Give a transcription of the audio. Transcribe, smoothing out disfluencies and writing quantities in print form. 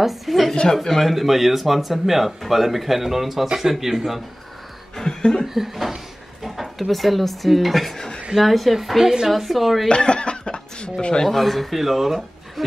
Was? Ich habe immerhin immer jedes Mal einen Cent mehr, weil er mir keine 29 Cent geben kann. Du bist ja lustig. Gleiche Fehler, sorry. Wahrscheinlich war das ein Fehler, oder?